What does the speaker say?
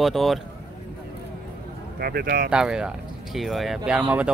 और ताबेदार। ताबेदार, ठीक हो गया। प्यार मोहब्बत।